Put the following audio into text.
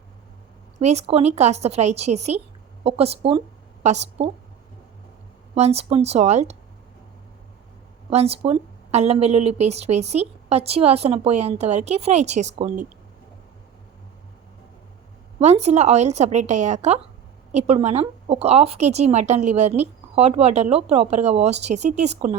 వేసుకొని కాస్త ఫ్రై చేసి ఒక స్పూన్ పసుపు, 1 spoon salt, 1 spoon అల్లం వెల్లుల్లి పేస్ట్ వేసి పచ్చి వాసన పోయేంత వరకు ఫ్రై చేసుకోండి. వన్స్ ఇలా ఆయిల్ సపరేట్ అయ్యాక ఇప్పుడు మనం ఒక half KG mutton లివర్ని hot వాటర్లో ప్రాపర్గా వాష్ చేసి తీసుకున్నాం.